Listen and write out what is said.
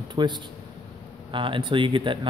Twist until you get that